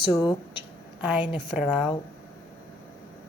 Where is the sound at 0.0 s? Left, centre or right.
Centre.